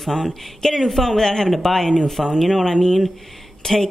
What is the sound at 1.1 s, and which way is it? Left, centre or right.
Speech, centre.